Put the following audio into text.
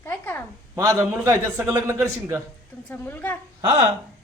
काय काम? माझा मुलगा आहे, त्याचं सगळं लग्न करशील का? तुमचा मुलगा? हा.